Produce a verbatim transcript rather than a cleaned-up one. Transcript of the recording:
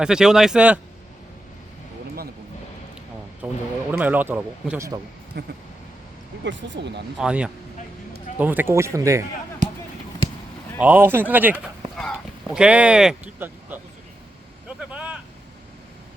나이스 재호 나이스. 오랜만에 보는 거. 어, 저 오늘 오랜만에 연락 왔더라고. 공식 싶다고. 꿀벌 소속은 아닌지. 아니야. 너무 데리고 오고 싶은데. 아, 호승 끝까지. 오케이. 깊다 깊다. 옆에 봐.